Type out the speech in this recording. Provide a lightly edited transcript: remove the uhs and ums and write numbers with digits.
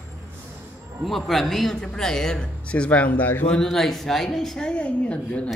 Uma pra mim e outra pra ela. Vocês vão andar junto? Quando nós sai, nós sai aí andando.